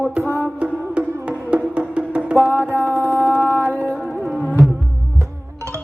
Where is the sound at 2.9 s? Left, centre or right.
Left.